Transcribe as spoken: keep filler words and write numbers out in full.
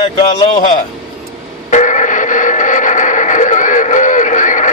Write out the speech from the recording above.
Aloha.